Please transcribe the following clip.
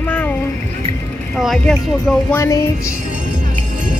Come on. Oh, I guess we'll go one each.